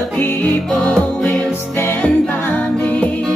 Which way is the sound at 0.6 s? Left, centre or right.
Centre.